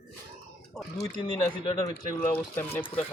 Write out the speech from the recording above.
2-3 দিন আছিল, এটার ভিতরে এগুলোর অবস্থা এমনি পুরো।